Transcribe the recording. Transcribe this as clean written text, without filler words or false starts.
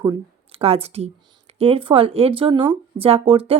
কাজটি। এর জন্য যা করতে।